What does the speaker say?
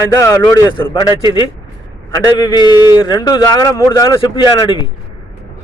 Load చేస్తారు. బండి వచ్చింది అంటే ఇవి 2 జాగాల 3 జాగాల షిఫ్ట్ చేయాలండి ఇవి.